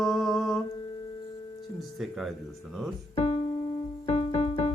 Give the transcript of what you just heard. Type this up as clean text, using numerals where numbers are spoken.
Şimdi siz tekrar ediyorsunuz.